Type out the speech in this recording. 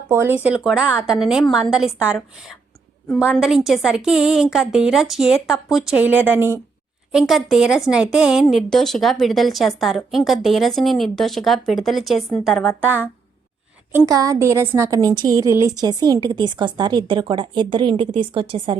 పోలీసులు కూడా అతనిని మందలిస్తారు. మందలించేసరికి ఇంకా ధీరజ్ ఏ తప్పు చేయలేదని ఇంకా ధీరజ్ని అయితే నిర్దోషిగా విడుదల చేస్తారు. ఇంకా ధీరజ్ని నిర్దోషిగా విడుదల చేసిన తర్వాత ఇంకా ధీరజ్ని అక్కడి నుంచి రిలీజ్ చేసి ఇంటికి తీసుకొస్తారు ఇద్దరు కూడా. ఇద్దరు ఇంటికి తీసుకొచ్చేసరికి.